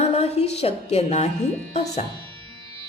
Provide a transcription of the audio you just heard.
कोणालाही शक्य नाही असा.